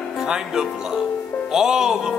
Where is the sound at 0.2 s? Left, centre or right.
Centre.